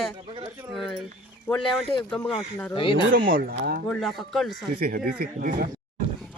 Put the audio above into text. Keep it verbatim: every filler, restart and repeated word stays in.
ఆ, వాళ్ళు ఏమంటే గమ్ముగా ఉంటున్నారు. వాళ్ళు ఆ పక్క వాళ్ళు సార్.